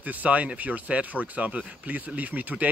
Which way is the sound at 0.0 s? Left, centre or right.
Right.